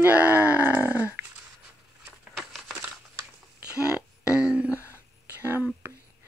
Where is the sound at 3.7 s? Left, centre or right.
Centre.